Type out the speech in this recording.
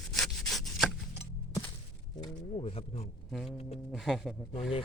โอ้ยครับพี่น้อง หน่อใหญ่